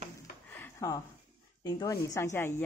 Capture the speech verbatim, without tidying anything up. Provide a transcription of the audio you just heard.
好，顶多你上下一样。